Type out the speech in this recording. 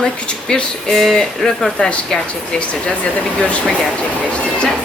Küçük bir röportaj gerçekleştireceğiz ya da bir görüşme gerçekleştireceğiz.